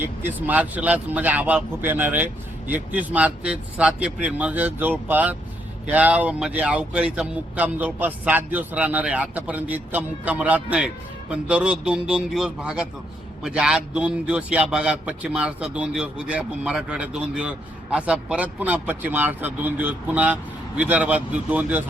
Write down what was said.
31 मार्चलाच म्हणजे आभाळ खूप येणार आहे. 31 मार्च ते 7 एप्रिल म्हणजे जवळपास ह्या म्हणजे अवकाळीचा मुक्काम जवळपास 7 दिवस राहणार आहे. आतापर्यंत इतका मुक्काम राहत नाही, पण दररोज 2-2 दिवस भागात, म्हणजे आज 2 दिवस या भागात पश्चिम महाराष्ट्रात 2 दिवस, उद्या मराठवाड्यात 2 दिवस, असा परत पुन्हा पश्चिम महाराष्ट्रात 2 दिवस, पुन्हा विदर्भात 2 दिवस.